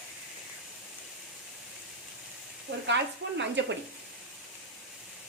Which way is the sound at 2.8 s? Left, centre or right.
Right.